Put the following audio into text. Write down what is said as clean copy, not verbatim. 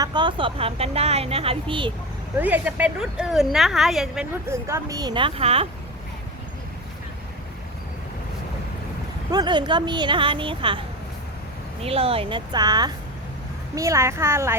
ก็สอบถามกันได้นะคะพี่ๆหรืออยากจะเป็นรุ่นอื่นนะคะ อยากจะเป็นรุ่นอื่นก็มีนะคะ รุ่นอื่นก็มีนะคะนี่ค่ะ นี่เลยนะจ๊ะ มีหลายคันหลาย